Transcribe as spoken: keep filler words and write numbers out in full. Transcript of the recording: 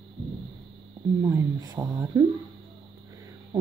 Um meinen Faden.